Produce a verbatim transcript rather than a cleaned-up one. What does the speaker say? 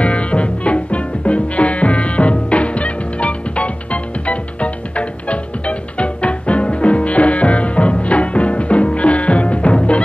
(no speech)